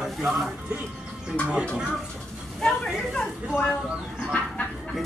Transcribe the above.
Albert, you're so spoiled.